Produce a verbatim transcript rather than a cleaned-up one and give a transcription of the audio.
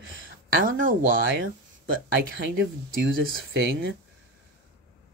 I don't know why, but I kind of do this thing.